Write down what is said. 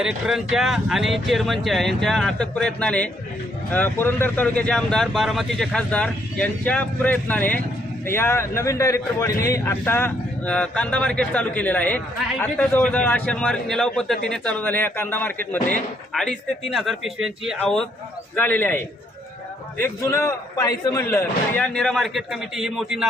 डायरेक्टरांच्या आणि चेअरमनच्या यांच्या अथक प्रयत्नाने, पुरंदर तालुक्याचे आमदार, बारामतीचे खासदार यांच्या प्रयत्नाने या नवीन डायरेक्टर बॉडीने आता कांदा मार्केट चालू केलेलं आहे. आता जवळजवळ आज शनिवार निलाव पद्धतीने चालू झाले. या कांदा मार्केटमध्ये 2,500 ते 3,000 पिशव्यांची आवक झालेली आहे. एक जुनं पाहायचं म्हणलं तर या नीरा मार्केट कमिटी ही मोठी नाव.